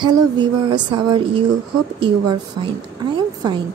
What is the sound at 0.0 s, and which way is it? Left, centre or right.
A woman's voice, centre.